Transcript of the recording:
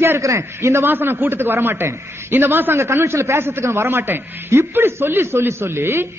இருக்கிறேன், இந்த மாசம் நான் கூட்டத்துக்கு வரமாட்டேன், இந்த மாசம் அங்க கன்வென்ஷன்ல பேசுறதுக்கு நான் வரமாட்டேன், இப்படி சொல்லி சொல்லி சொல்லி.